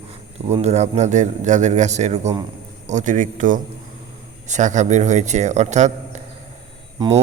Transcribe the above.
তো বন্ধুরা, আপনাদের যাদের গাছে এরকম অতিরিক্ত শাখা বের হয়েছে, অর্থাৎ।